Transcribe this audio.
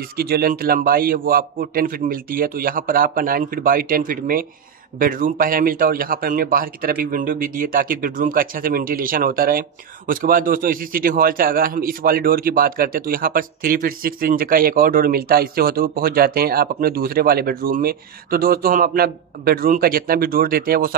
इसकी जो लेंथ लंबाई है वो आपको 10 फीट मिलती है। तो यहाँ पर आपका 9 feet by 10 feet में बेडरूम पहला मिलता है और यहाँ पर हमने बाहर की तरफ भी विंडो भी दी है ताकि बेडरूम का अच्छा से वेंटिलेशन होता रहे। उसके बाद दोस्तों इसी सिटिंग हॉल से अगर हम इस वाले डोर की बात करते हैं तो यहाँ पर 3 फीट 6 इंच का एक और डोर मिलता है। इससे होते हुए पहुँच जाते हैं आप अपने दूसरे वाले बेडरूम में। तो दोस्तों हम अपना बेडरूम का जितना भी डोर देते हैं वो।